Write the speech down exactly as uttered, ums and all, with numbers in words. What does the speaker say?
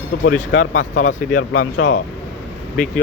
পরিষ্কার, পাঁচতলা CDR plan সহ বিক্রি।